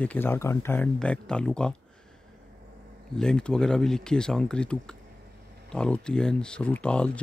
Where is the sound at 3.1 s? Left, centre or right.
Centre.